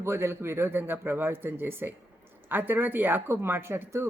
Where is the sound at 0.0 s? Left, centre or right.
Right.